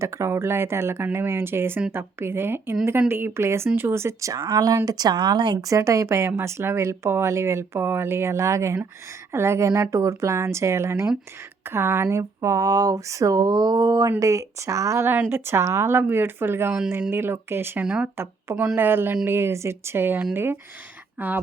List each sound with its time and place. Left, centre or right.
0.0 s speech: right
3.8 s speech: right
4.0 s speech: right
4.4 s speech: right
5.6 s speech: right
12.0 s speech: right
14.2 s speech: right
15.1 s speech: right
17.8 s speech: centre
18.8 s speech: right